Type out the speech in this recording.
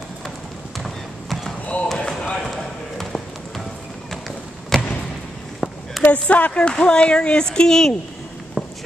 The soccer player is keen.